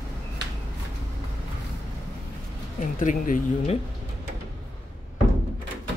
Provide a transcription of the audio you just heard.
Entering the unit.